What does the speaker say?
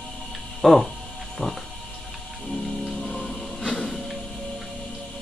Oh, fuck.